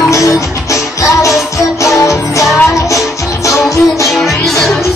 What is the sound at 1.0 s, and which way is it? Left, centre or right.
Music, left.